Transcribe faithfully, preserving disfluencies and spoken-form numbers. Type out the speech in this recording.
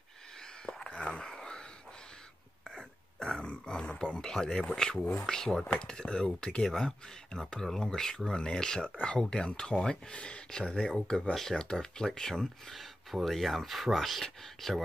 Um, um, on the bottom plate there, which will all slide back to, all together, and I put a longer screw in there so hold down tight, so that will give us our deflection for the um, thrust. So.